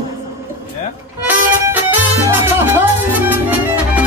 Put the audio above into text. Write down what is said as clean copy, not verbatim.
Yeah.